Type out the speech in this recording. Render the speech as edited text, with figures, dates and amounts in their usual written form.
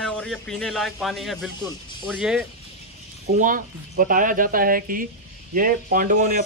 और ये पीने लायक पानी है बिल्कुल। और ये कुआं बताया जाता है कि ये पांडवों ने।